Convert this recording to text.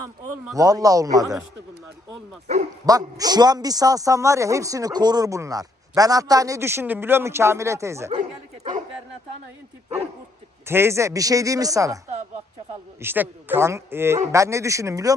Olmadı. Vallahi olmadı. Alıştı bunlar. Olmaz. Bak şu an bir salsam var ya hepsini korur bunlar. Ben hatta ne düşündüm biliyor musun Kamile teyze? Oradan gelirken tiplerine tanıyın, tipler kurt tipi. Teyze bir şey diyeyim mi sana? Hatta bak çakal İşte ben ne düşündüm biliyor musun?